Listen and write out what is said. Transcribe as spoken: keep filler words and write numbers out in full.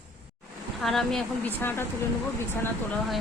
আর আমি এখন বিছানাটা তুলে নেবো, বিছানা তোলা হয়।